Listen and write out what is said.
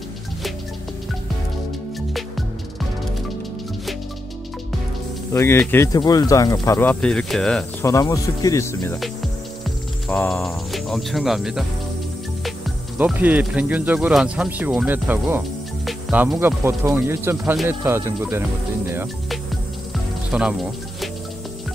여기 게이트볼장 바로 앞에 이렇게 소나무 숲길이 있습니다. 와, 엄청납니다. 높이 평균적으로 한 35m고 나무가 보통 1.8m 정도 되는 것도 있네요. 소나무.